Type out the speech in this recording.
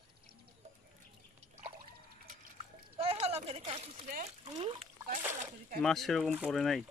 মাছ সেরকম পড়ে নাই।